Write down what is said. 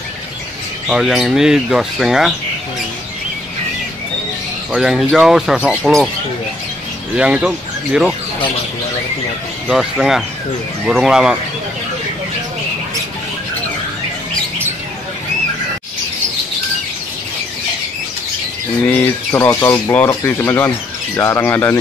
Kalau yang ini 2,5. Kalau yang hijau 150. Iya. Yang itu biru? Sama, 250. 2,5. Iya. Burung lama. Ini trotol blorok nih teman-teman, jarang ada nih.